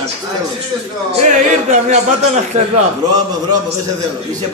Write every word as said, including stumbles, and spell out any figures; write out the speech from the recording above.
Ε, ήρθα μια πάτα να χτενώ. Δρόμο, δρόμο, δεν σε θέλω. Είσαι.